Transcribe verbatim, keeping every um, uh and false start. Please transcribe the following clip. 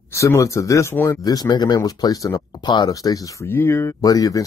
Similar to this one, this Mega Man was placed in a pod of stasis for years, but he eventually